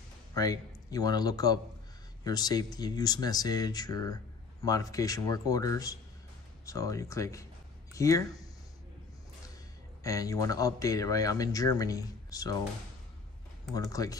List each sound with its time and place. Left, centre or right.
0.3 s speech: centre
10.0 s speech: centre
13.7 s speech: centre